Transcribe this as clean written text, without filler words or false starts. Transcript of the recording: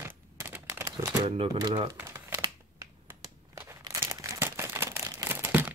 So let's go ahead and open it up.